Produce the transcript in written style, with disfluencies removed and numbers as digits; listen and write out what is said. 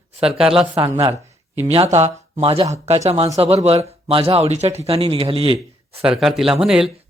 सरकारला सांगणार की मी आता माझ्या हक्काच्या माणसाबरोबर माझ्या आवडीच्या ठिकाणी निघालीये. सरकार तिला म्हणेल.